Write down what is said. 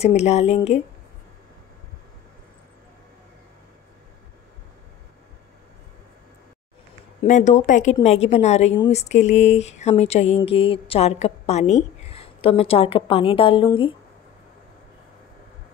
से मिला लेंगे। मैं 2 पैकेट मैगी बना रही हूँ। इसके लिए हमें चाहिएंगे 4 कप पानी, तो मैं 4 कप पानी डाल लूँगी।